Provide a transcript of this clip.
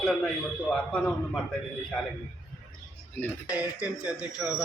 ಇವತ್ತು ಅರ್ಪಣವನ್ನು ಮಾಡ್ತಾ ಇದ್ದೀನಿ ಶಾಲೆಗಳಿಗೆ. SDMC ಅಧ್ಯಕ್ಷರಾದ.